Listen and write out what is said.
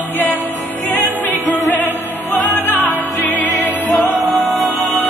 Can't regret what I did for.